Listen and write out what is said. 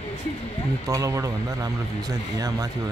अनि तलबाट भन्दा राम्रो भ्यू चाहिँ यहाँ माथिबाट।